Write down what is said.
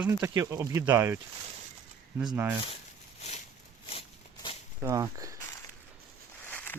Вони такі об'їдають? Не знаю. Так.